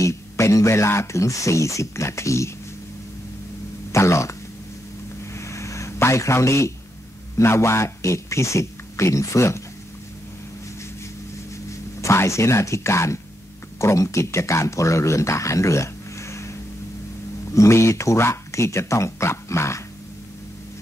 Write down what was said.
เป็นเวลาถึง40นาที ตลอด ไปคราวนี้ นาวาเอกพิสิทธิ์กลิ่นเฟื่อง ฝ่ายเสนาธิการ กรมกิจการพลเรือนทหารเรือ มีธุระที่จะต้องกลับมา